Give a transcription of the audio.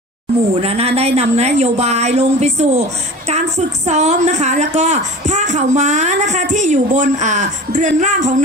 หมู่นะได้นำนโยบายลงไปสู่การฝึกซ้อมนะคะ แล้วก็ผ้าขาวม้านะคะที่อยู่บน เรือนร่างของ